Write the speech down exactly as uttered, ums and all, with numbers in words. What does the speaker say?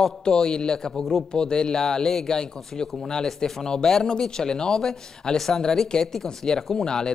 otto il capogruppo della Lega in Consiglio Comunale Stefano Bernovic, alle nove Alessandra Ricchetti, consigliera comunale.